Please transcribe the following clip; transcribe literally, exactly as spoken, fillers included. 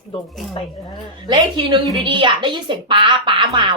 โดนกูเตะ และอีกทีนึงอยู่ดีๆอ่ะได้ยินเสียงป้าป้ามา